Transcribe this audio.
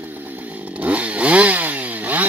(no speech)